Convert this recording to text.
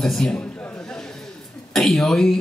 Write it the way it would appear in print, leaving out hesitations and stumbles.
De 100. Y hoy